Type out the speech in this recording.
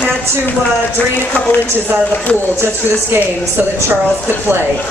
Had to drain a couple inches out of the pool just for this game so that Charles could play.